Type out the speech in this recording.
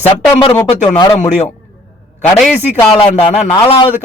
September 31ஓட முடியும். கடைசி காலாண்டான நாலாவது.